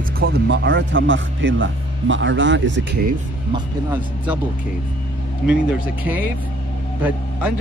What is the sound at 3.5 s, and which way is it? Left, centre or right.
Speech, centre.